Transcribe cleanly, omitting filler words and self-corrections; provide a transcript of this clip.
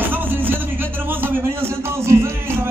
Estamos iniciando, mi gente hermosa, bienvenidos sean todos ustedes.